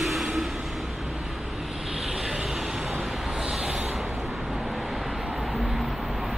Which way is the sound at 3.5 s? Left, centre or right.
Centre.